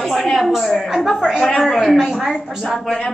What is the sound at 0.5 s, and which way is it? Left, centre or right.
A woman's voice, centre.